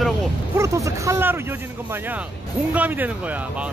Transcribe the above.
라고 프로토스 칼라로 이어지는 것 마냥 공감이 되는 거야.